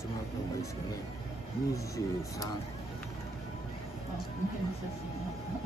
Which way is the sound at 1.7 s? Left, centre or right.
Centre.